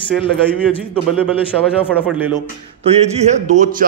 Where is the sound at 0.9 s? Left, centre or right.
Centre.